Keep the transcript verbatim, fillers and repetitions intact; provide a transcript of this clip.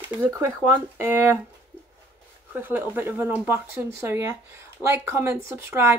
It was a quick one, uh, quick little bit of an unboxing. So yeah, like, comment, subscribe.